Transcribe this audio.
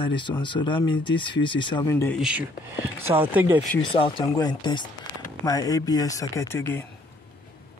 This one. So that means this fuse is having the issue. So I'll take the fuse out and go and test my ABS circuit again.